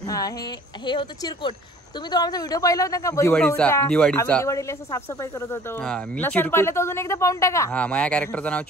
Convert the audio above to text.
हा, हे हे होतं चिरकुट. तुम्ही तो आमचा व्हिडिओ पाहिला होता का बहीण दिवाळीचा, भाऊचा? दिवाळीचा. आम्ही दिवाळीला असं साफसफाई करत होतो. हा, मी चिरकुट. नसेल पाहिलं तर अजून एकदा पाहून टाका. हा, माझ्या कॅरेक्टरचं नाव.